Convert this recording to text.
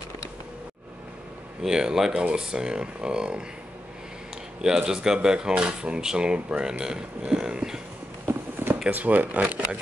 Yeah, like I was saying, yeah, I just got back home from chilling with Brandon, and guess what? I